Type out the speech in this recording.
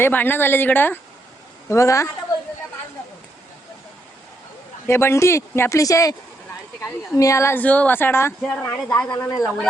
हे भांडणं झाले तिकडं, हे बघा. हे बंटी नॅपलिश आहे, मी आला जो वासाडा. राणे जाय जाणार नाही.